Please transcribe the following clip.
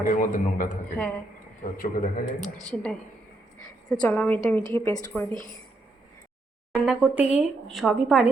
এর মধ্যে নোংরা থাকে। হ্যাঁ, চোখে দেখা যায় না। সেটাই তো। চলো আমি এটা মিঠিকে পেস্ট করে দিই। রান্না করতে গিয়ে সবই পারে।